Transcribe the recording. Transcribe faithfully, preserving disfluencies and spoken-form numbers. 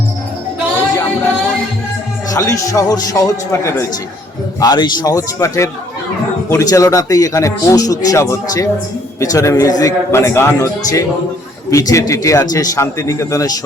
এই যে আমরা এখন হালি শহর সহজ পাঠে রয়েছি, আর এই সহজ পাঠের পরিচালনাতেই এখানে পৌষ উৎসব হচ্ছে। পিছনে মিউজিক মানে গান হচ্ছে, পিঠে টিটে আছে শান্তিনিকেতনের।